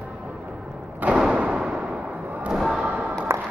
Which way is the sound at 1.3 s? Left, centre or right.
Centre.